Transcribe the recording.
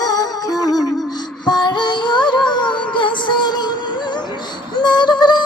പഴയൊരു ഗസലിൻ.